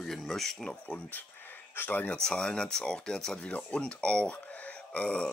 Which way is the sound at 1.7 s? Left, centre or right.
Left.